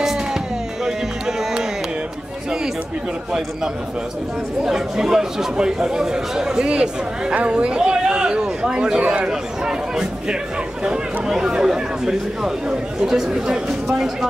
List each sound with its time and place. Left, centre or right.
0.0 s music: centre
4.6 s speech: centre
9.3 s speech: centre